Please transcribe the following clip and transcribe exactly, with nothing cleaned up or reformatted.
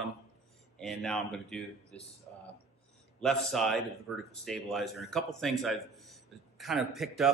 And now I'm gonna do this uh, left side of the vertical stabilizer. And a couple things I've kind of picked up.